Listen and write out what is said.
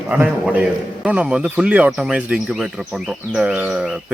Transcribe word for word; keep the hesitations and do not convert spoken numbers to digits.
ஆனால் உடையாது. நம்ம வந்து ஃபுல்லி ஆட்டோமைஸ்டு இன்குபேட்டர் பண்ணுறோம். இந்த.